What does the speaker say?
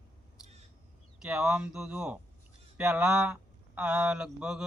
કહેવામાં તો જુઓ, પહેલાં આ લગભગ.